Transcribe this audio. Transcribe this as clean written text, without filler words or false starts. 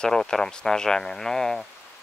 С ротором, с ножами, но.